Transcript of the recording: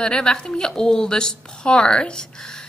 داره. وقتی می‌گه oldest part.